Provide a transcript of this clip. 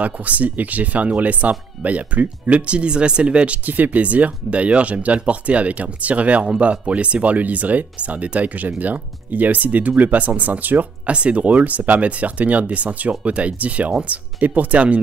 Raccourci et que j'ai fait un ourlet simple, bah y a plus. Le petit liseré Selvage qui fait plaisir, d'ailleurs j'aime bien le porter avec un petit revers en bas pour laisser voir le liseré, c'est un détail que j'aime bien. Il y a aussi des doubles passants de ceinture, assez drôle, ça permet de faire tenir des ceintures aux tailles différentes. Et pour terminer,